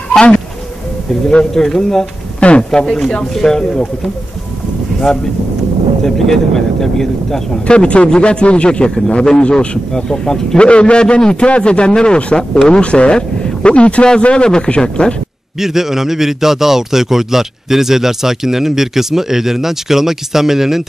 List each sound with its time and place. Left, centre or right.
1.5 s speech: centre
7.6 s a man's voice: left
10.6 s a man's voice: left
15.6 s a man's voice: centre